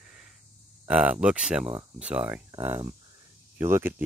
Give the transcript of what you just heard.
Looks similar, I'm sorry. If you look at